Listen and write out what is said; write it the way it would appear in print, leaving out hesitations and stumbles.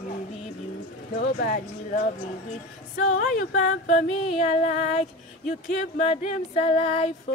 Me leave you, nobody will love me with. So when you pamper me, I like you keep my dreams alive.